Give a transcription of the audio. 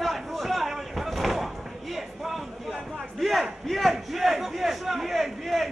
Бей, бей, бей, бей, бей, бей.